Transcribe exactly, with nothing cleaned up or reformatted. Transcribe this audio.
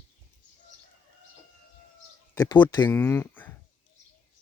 แต่พูดถึง